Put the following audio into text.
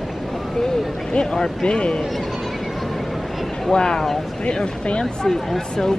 They are big. Wow, they are fancy and so